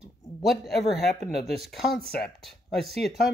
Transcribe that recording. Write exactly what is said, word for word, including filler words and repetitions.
Whatever happened to this concept? I see a time.